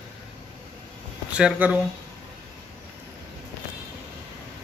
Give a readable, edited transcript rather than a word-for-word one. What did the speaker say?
Share કરું.